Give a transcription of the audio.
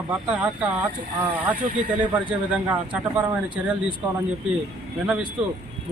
భర్త యొక్క ఆచూకీ తెలియపరిచే విధంగా చట్టపరమైన చర్యలు తీసుకోవాలని చెప్పి విన్నవిస్తూ.